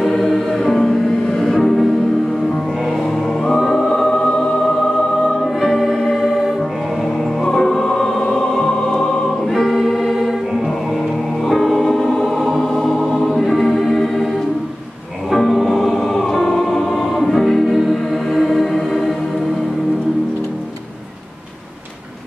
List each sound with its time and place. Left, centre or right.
0.0 s music: centre
3.0 s music: centre
6.2 s music: centre
7.5 s music: centre
9.0 s choir: centre
11.4 s music: centre
15.3 s music: centre
16.3 s choir: centre
18.1 s music: centre